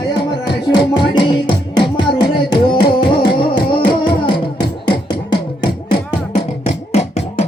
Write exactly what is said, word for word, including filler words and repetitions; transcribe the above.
કાયમ રાખ્યું માડી તમારું રે જો.